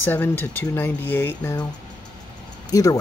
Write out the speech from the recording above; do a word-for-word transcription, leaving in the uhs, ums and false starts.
to two ninety-eight now. Either way.